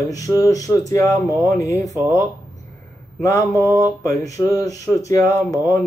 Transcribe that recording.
本师释迦牟尼佛。南无本师释迦牟尼。